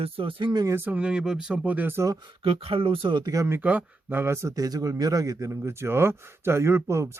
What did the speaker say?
생명의 성령의 법이 선포되어서 그 칼로서 어떻게 합니까? 나가서 대적을 멸하게 되는 거죠. 자, 율법.